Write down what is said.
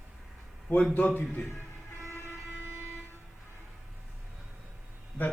পদ্ধতিতে।